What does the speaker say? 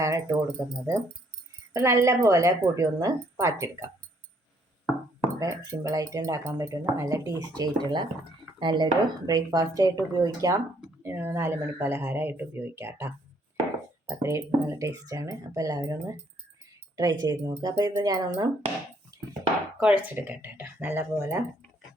ഇട്ട് കൊടുക്കുന്നത്. അപ്പം നല്ല പോലെ പൊടി ഒന്ന് വാട്ടിയെടുക്കാം. അപ്പം സിമ്പിളായിട്ട് ഉണ്ടാക്കാൻ പറ്റുന്ന നല്ല ടേസ്റ്റി ആയിട്ടുള്ള നല്ലൊരു ബ്രേക്ക്ഫാസ്റ്റായിട്ട് ഉപയോഗിക്കാം, 4 മണി പലഹാരമായിട്ട് ഉപയോഗിക്കാം കേട്ടോ. അത്രയും നല്ല ടേസ്റ്റാണ്. അപ്പോൾ എല്ലാവരും ഒന്ന് ട്രൈ ചെയ്ത് നോക്കുക. അപ്പോൾ ഇത് ഞാനൊന്ന് കുഴച്ചെടുക്കട്ടെ കേട്ടോ, നല്ല പോലെ.